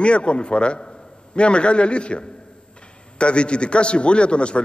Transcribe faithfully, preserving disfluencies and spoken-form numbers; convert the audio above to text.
Μία ακόμη φορά, μία μεγάλη αλήθεια. Τα διοικητικά συμβούλια των ασφαλιστικών